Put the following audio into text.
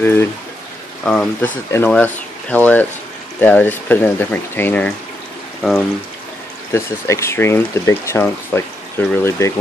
Food. This is NOS pellets that I just put in a different container. This is Extreme, the big chunks, like the really big